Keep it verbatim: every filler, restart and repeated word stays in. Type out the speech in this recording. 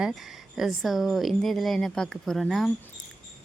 So இந்த இதில் என்ன பார்க்க போகிறோன்னா.